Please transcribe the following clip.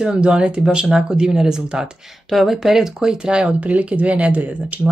Vam doneti baš onako divne rezultate. To je ovaj period koji traje otprilike 2 nedelje, znači.